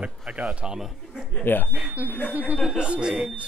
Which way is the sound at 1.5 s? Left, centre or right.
Left.